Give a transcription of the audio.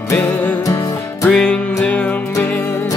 In, bring them in.